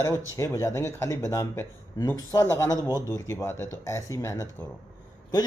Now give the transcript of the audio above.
वो 6 बजा देंगे खाली बादाम पे। नुस्खा लगाना तो बहुत दूर की बात है। तो ऐसी मेहनत करो।